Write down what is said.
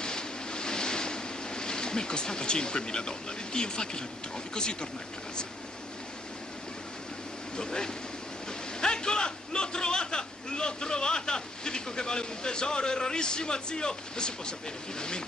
Mi è costata 5.000 dollari. Dio fa che la ritrovi, così torna a casa. Dov'è? Eccola! L'ho trovata! L'ho trovata! Ti dico che vale un tesoro, è rarissima, zio! Non si può sapere, finalmente.